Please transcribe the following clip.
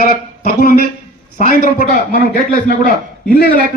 చాలా తగ్గునుంది. సాయంత్రం పూట మనం గేట్లు వేసినా కూడా ఇల్లీగల్.